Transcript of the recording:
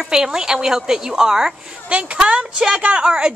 Family, and we hope that you are, then come check out our